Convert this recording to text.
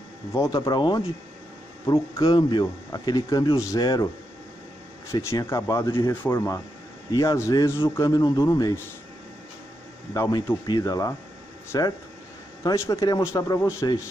Volta para onde? Para o câmbio, aquele câmbio zero que você tinha acabado de reformar. E às vezes o câmbio não dura um mês. Dá uma entupida lá, certo? Então é isso que eu queria mostrar para vocês.